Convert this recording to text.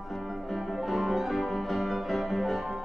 (no speech)